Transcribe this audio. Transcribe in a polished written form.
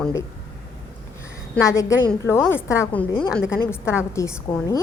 నా దగ్గర ఇంట్లో విస్తరాకు ఉంది, అందుకని విస్తరాకు తీసుకొని.